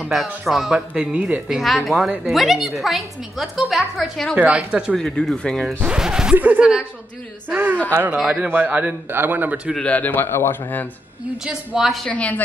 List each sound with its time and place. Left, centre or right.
0.5 s speech: centre
1.6 s a woman's voice: centre
4.4 s speech: centre
4.9 s speech: centre
5.8 s speech: centre
6.3 s a man's voice: centre
9.8 s a man's voice: centre
11.4 s speech: centre
12.1 s a man's voice: centre